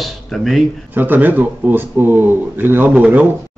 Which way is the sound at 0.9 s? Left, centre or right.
Right.